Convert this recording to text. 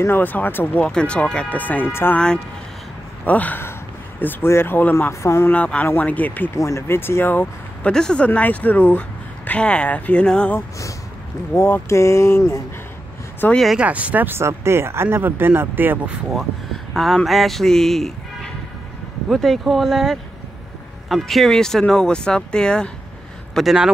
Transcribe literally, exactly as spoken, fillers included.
You know, it's hard to walk and talk at the same time. Oh, it's weird holding my phone up. I don't want to get people in the video. But this is a nice little path, you know, walking. And so, yeah, it got steps up there. I never been up there before. I'm actually, what they call that? I'm curious to know what's up there. But then I don't.